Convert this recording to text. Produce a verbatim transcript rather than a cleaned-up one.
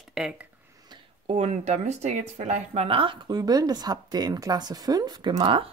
Rechteck. Und da müsst ihr jetzt vielleicht mal nachgrübeln, das habt ihr in Klasse fünf gemacht.